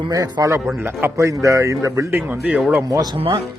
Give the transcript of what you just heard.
Follow பண்ணல. அப்போ இந்த பில்டிங் வந்து எவ்வளோ மோசமாக.